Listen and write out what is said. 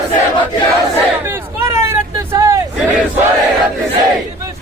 சிபில் ஸ்கோரை ரத்து செய். சிபில்.